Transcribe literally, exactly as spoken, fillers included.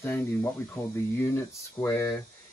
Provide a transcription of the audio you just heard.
Stand in what we call the unit square.